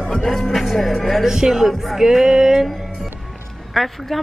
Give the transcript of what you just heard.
She looks good. I forgot.